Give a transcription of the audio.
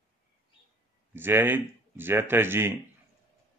زائد جاتا ج.